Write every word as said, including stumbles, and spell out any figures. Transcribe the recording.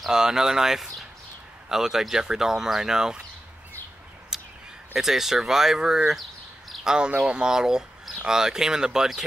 Uh, another knife. I look like Jeffrey Dahmer, I know. It's a Survivor. I don't know what model. Uh, it came in the Bud.